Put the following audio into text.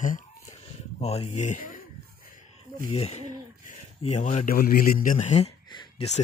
है। और ये हमारा double wheel engine है जिससे।